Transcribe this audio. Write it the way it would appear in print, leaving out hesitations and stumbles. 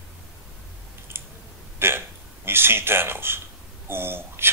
Then we see Thanos, who